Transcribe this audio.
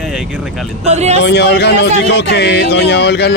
Y hay que recalentar. Doña Olga nos dijo que, Doña Olga.